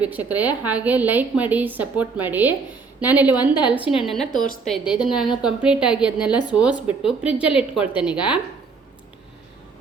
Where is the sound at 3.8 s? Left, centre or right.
Centre.